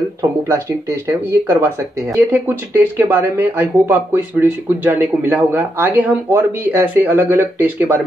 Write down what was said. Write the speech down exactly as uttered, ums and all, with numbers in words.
Thromboplastin test है ये करवा सकते हैं। ये थे कुछ टेस्ट के बारे में। I hope आपको इस वीडियो से कुछ जानने को मिला होगा। आगे हम और भी ऐसे अलग अलग टेस्ट के बारे में।